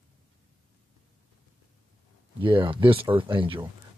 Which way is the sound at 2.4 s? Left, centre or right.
Centre.